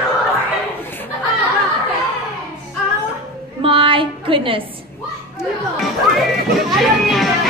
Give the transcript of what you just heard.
Oh my goodness.